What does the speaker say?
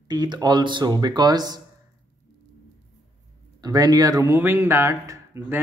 teeth also, because when you are removing that, then